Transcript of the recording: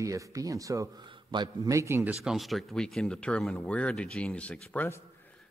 And so by making this construct, we can determine where the gene is expressed.